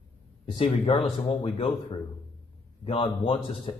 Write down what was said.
You see, regardless of what we go through, God wants us to